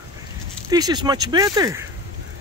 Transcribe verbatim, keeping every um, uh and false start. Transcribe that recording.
This is much better.